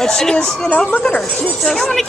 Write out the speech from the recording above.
But she is, you know, look at her. She's just.